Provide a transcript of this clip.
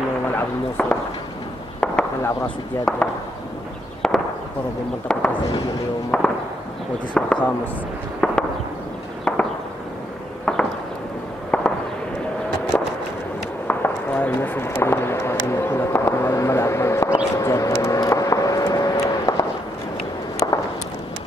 ملعب الموصل، ملعب راس الجادة، قرب من منطقة الزنجيل اليوم والجسر الخامس. وهاي الموصل القديمة المقادمة كلها طبعا، وهذا الملعب مال راس الجادة.